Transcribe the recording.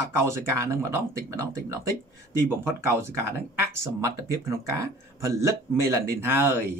កោសិកាហ្នឹងម្ដងតិចម្ដងតិចម្ដងតិច ទីបំផុតកោសិកាហ្នឹងអសមត្ថភាពក្នុងការផលិតមេឡានីនហើយ។